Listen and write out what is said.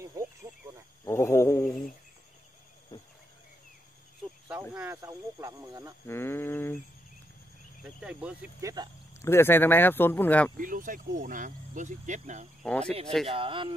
หกชุดก่อนนะ โอ้โห ชุด 25 26 หลังเหมือนกันนะ แต่ใจ๊เบอร์ 17 อะ เรือใส่ตางไหนครับ โซนปุ้นครับ บิลูไซโก้นะ เบอร์ 17 นะ อ๋อ อันนี้ ถ้าจะอัน